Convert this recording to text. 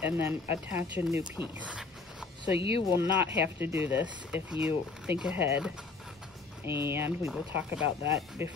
and then attach a new piece. So you will not have to do this if you think ahead, and we will talk about that